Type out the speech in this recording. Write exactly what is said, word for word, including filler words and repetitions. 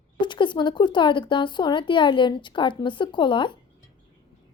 Uç kısmını kurtardıktan sonra diğerlerini çıkartması kolay.